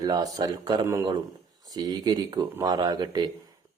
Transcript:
എല്ലാ സൽക്കർമ്മങ്ങളും സ്വീകരിക്കുമാറാകട്ടെ.